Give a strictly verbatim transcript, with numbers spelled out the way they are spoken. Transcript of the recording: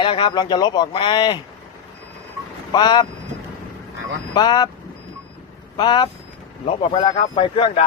แล้วครับ ลองจะลบออกไหม ปั๊บ ปั๊บ ปั๊บ ลบออกไปแล้วครับ ไฟเครื่องดับ